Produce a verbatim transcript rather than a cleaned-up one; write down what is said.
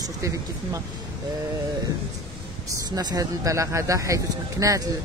شوف تيفي كيف ما شفنا في هذا البلاغ هذا، حيث تمكنات.